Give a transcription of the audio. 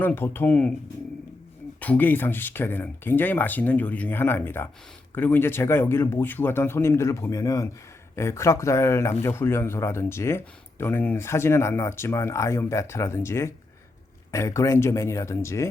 보통 2개 이상씩 시켜야 되는 굉장히 맛있는 요리 중에 하나입니다. 그리고 이제 제가 여기를 모시고 갔던 손님들을 보면은 크로커다일 남자 훈련소라든지 또는 사진은 안 나왔지만 아이언 배트라든지 그랜저맨이라든지.